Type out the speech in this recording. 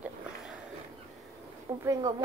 Upingo.